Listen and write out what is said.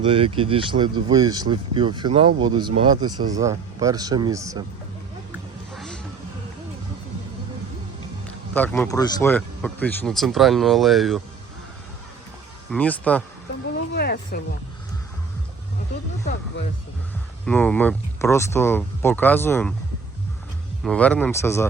Які вийшли в півфінал, будуть змагатися за перше місце. Так, ми пройшли фактично центральну алею міста. Там було весело. А тут не так весело. Ну, ми просто показуємо. Ми вернемося зараз.